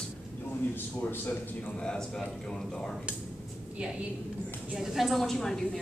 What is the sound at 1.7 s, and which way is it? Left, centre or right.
Speech, centre.